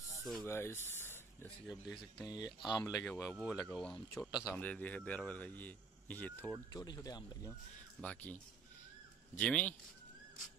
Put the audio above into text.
So guys जैसे कि आप देख सकते हैं ये आम लगे हुआ है, वो लगा हुआ आम, छोटा सा आम दे रहा है, ये थोड़े छोटे छोटे आम लगे हुए। बाकी जिमी।